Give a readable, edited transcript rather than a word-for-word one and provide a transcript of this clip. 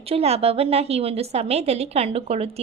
ಹೆಚ್ಚು ಲಾಭವನ್ನು ಈ ಒಂದು ಸಮಯದಲ್ಲಿ ಕಂಡುಕೊಳ್ಳುತ್ತೀರಿ.